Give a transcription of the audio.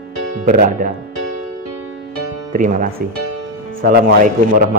berada. Terima kasih. Assalamualaikum warahmatullahi.